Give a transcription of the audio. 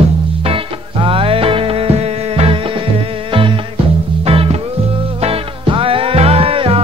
(no speech)